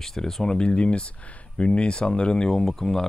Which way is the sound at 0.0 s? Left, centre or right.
Centre.